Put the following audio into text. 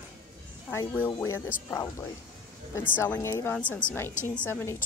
I will wear this probably. Been selling Avon since 1972.